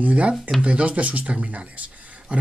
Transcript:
Entre dos de sus terminales. Ahora